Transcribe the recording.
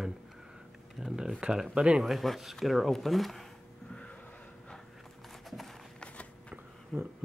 And cut it. But anyway, let's get her open.